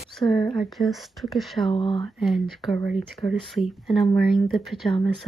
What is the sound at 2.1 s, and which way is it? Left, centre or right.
Speech, centre.